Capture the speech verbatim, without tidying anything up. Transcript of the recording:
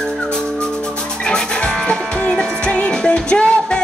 Step the queen up the street, bend your.